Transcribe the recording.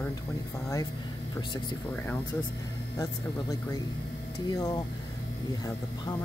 $1.25 for 64 ounces. That's a really great deal. You have the